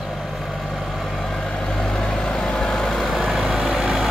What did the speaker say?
(no speech)